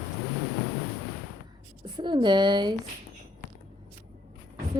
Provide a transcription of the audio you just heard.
So guys.